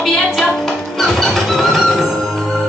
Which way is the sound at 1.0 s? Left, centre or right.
Centre.